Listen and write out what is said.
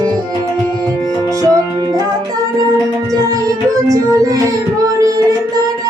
সন্ধ্যা তারা যায় গো চলে, ভোরের তারা।